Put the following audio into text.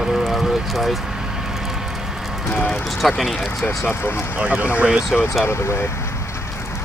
Really tight. Just tuck any excess up and away so it's out of the way.